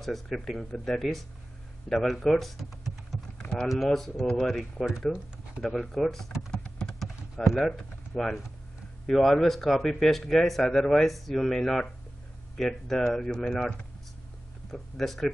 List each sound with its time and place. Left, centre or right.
0.0 s speech: centre
6.5 s typing: centre
9.0 s speech: centre